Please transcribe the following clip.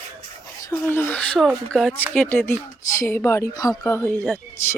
চলো, সব গাছ কেটে দিচ্ছে, বাড়ি ফাঁকা হয়ে যাচ্ছে।